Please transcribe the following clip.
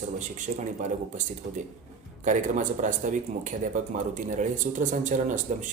सर्व शिक्षक आणि पालक उपस्थित होते. कार्यक्रमाचं प्रास्ताविक मुख्याध्यापक मारुती नरळे, सूत्रसंचालन असलम.